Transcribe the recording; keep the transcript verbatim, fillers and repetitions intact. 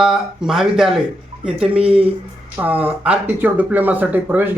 महाविद्यालय येथे मी art teacher डिप्लोमासाठी प्रवेश.